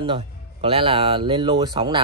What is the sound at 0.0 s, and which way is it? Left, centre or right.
Speech, right.